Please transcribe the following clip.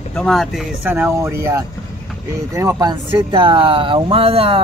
Tomate, zanahoria, tenemos panceta ahumada.